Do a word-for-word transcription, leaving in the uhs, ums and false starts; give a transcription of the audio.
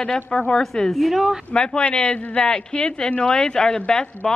for horses. You know, My point is that kids and noise are the best bond.